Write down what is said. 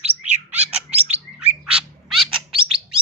(no speech)